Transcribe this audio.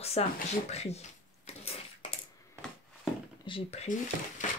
Pour ça, j'ai pris.